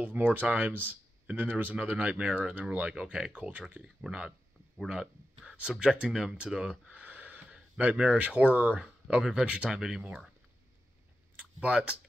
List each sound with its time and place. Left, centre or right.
0.0 s speech: right; by 10.0 s centre
11.3 s speech: centre